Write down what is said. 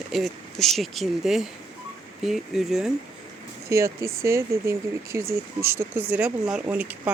Evet, bu şekilde bir ürün. Fiyatı ise dediğim gibi 279 lira. Bunlar 12.